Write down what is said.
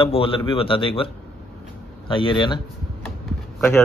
Bowler भी बता दे एक बार। हाँ ये रहा ना। कशा।